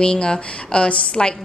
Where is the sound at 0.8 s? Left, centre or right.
Left.